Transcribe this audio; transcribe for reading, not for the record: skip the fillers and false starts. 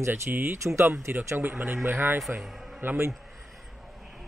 Giải trí trung tâm thì được trang bị màn hình 12,5 inch.